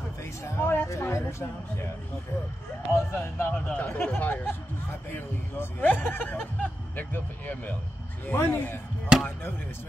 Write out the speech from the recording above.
Face down. Oh, that's fine. Letters down? Yeah. Okay. All of a sudden, it's not her dog. A little higher. I barely use it. They're good for air mailing. Yeah, Money. Yeah. Oh, I noticed.